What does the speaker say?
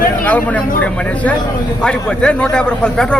నల్లముని గుడి అనేసి ఆడిపోతే 150 రూపాయలు పెట్రోల్.